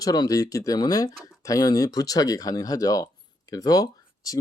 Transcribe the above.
처럼 되어 있기 때문에 당연히 부착이 가능하죠. 그래서 지금